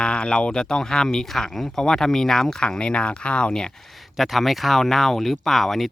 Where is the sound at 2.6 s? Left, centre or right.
Left.